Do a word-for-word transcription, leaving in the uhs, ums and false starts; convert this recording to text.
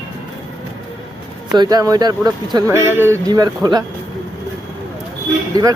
Sweater মইটার পুরো পিছন মেরে গেছে, ডিমের খোলা, ডিমের।